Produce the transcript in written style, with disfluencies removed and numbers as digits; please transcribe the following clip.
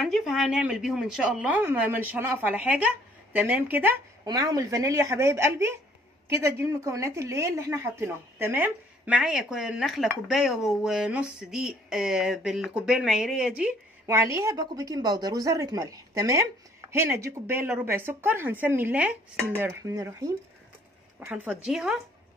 عندي، فهنعمل بيهم ان شاء الله، مش هنقف على حاجة. تمام كده. ومعاهم الفانيليا حبايب قلبي كده. دي المكونات اللي إحنا حطيناها. تمام. معايا نخله كوباية ونص دي بالكوبايه المعياريه دي، وعليها باكو baking powder وذره ملح. تمام. هنا دي كوباية الا ربع سكر. هنسمي الله، بسم الله الرحمن الرحيم، وهنفضيها.